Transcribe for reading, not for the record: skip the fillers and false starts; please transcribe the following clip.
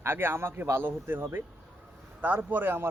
আগে আমাকে ভালো হতে হবে, তারপরে আমার।